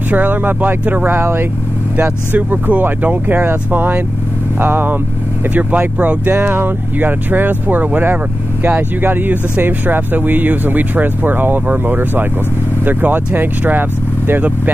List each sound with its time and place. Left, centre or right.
0.1 s speech: right
2.0 s speech: right